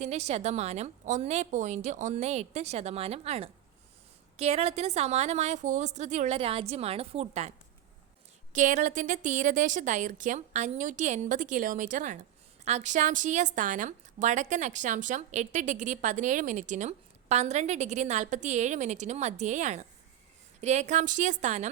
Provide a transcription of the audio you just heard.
ശതമാനം 1.18% ആണ്. കേരളത്തിന് സമാനമായ ഭൂവിസ്തൃതിയുള്ള രാജ്യമാണ് ഭൂട്ടാൻ. കേരളത്തിന്റെ തീരദേശ ദൈർഘ്യം 580 കിലോമീറ്റർ ആണ്. അക്ഷാംശീയ സ്ഥാനം വടക്കൻ അക്ഷാംശം 8 ഡിഗ്രി 17 മിനിറ്റിനും 12 ഡിഗ്രി 47 മിനിറ്റിനും മധ്യേയാണ്. രേഖാംശീയ സ്ഥാനം.